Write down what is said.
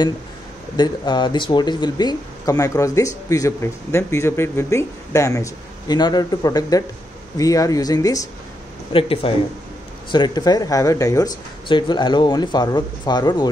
Then this voltage will be come across this piezo plate. Then piezo plate will be damaged. In order to protect that, we are using this rectifier. So rectifier have a diodes, so it will allow only forward voltage.